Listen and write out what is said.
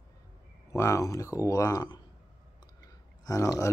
Wow, look at all that. And a